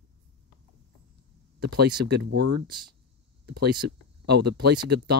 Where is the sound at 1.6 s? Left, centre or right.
Right.